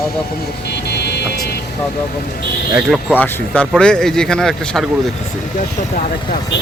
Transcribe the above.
খাওয়া দাওয়া কম করছে। আচ্ছা। খাওয়া দাওয়া কম করছে। 1,80,000। তারপরে এই যে এখানে একটা ষাঁড় গরু দেখতেছি। এটার সাথে আরেকটা আছে।